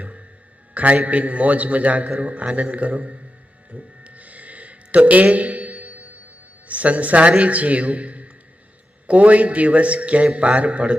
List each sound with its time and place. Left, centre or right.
0.7 s a man's voice: right
3.7 s a sound: right
6.7 s a man's voice: right